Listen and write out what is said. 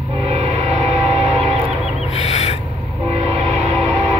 (no speech)